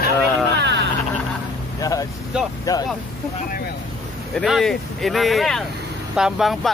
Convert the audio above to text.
Ini tampang Pak.